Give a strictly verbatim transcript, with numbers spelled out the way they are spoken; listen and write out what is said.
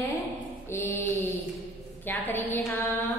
एक। क्या करेंगे हम?